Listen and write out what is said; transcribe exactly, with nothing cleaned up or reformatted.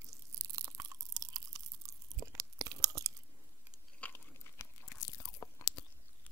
(no speech)